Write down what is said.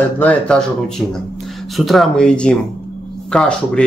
Одна и та же рутина. С утра мы едим кашу.